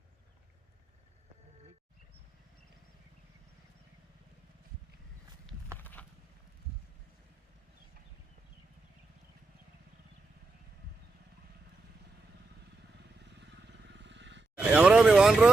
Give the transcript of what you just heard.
ఎవరో మీ ఓనరు?